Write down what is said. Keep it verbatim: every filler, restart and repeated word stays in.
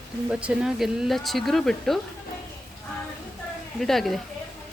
ತುಂಬ ಚೆನ್ನಾಗೆಲ್ಲ ಚಿಗುರು ಬಿಟ್ಟು ಗಿಡ ಆಗಿದೆ.